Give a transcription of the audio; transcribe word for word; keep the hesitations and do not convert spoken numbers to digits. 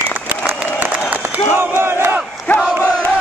Coleman out! Coleman out!